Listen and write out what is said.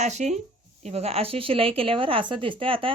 अशी हे बघा, अशी शिलाई केल्यावर असं दिसतंय. आता.